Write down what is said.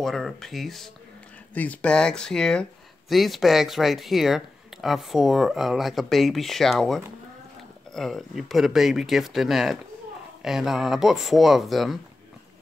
Quarter a piece. These bags here, these bags right here are for like a baby shower. You put a baby gift in that. And I bought 4 of them.